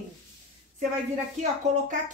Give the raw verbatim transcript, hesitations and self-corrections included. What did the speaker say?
Você vai vir aqui, ó, colocar aqui.